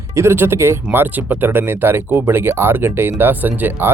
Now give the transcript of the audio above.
ಇದರ ಜೊತೆಗೆ ಮಾರ್ಚ್ 22ನೇ ತಾರೀಕು ಬೆಳಗ್ಗೆ 6 ಗಂಟೆಯಿಂದ ಸಂಜೆ 6.